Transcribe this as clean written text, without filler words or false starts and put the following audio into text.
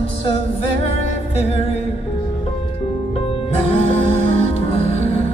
It's a very, very mad world.